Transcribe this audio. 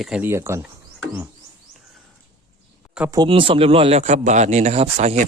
ให้ละเอียดก่อน ครับผมซ่อมเรียบร้อยแล้วครับบาดนี้นะครับ สาเหตุ